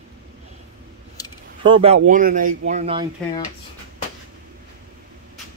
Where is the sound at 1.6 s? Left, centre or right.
Centre.